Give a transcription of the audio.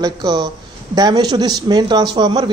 Damage to this main transformer.